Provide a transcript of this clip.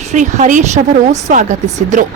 ಶ್ರೀ ಹರೀಶ್ ಅವರು ಸ್ವಾಗತಿಸಿದರು.